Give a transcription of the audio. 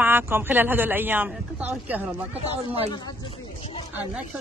معاكم خلال هدول الأيام؟ قطعوا الكهرباء، قطعوا المي. عنا.